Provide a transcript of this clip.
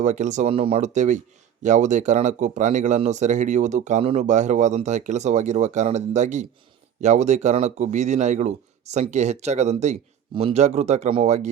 ಕೆಲಸವನ್ನು ಮಾಡುತ್ತೇವೆ. ಯಾವುದೇ ಕಾರಣಕ್ಕೂ ಪ್ರಾಣಿಗಳನ್ನು ಸೆರೆ ಹಿಡಿಯುವುದು ಕಾನೂನು ಬಾಹಿರವಾದಂತಹ ಕೆಲಸವಾಗಿರುವ ಕಾರಣದಿಂದಾಗಿ ಯಾವುದೇ ಕಾರಣಕ್ಕೂ ಬೀದಿ ನಾಯಿಗಳು ಸಂಖ್ಯೆ ಹೆಚ್ಚಾಗದಂತೆ ಮುಂಜಾಗೃತಾ ಕ್ರಮವಾಗಿ.